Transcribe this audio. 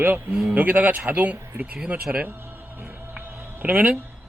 여기다가 자동 이렇게 해놓잖아요. 그러면은.